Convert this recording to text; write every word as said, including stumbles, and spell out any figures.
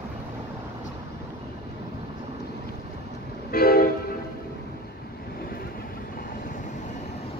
(no speech)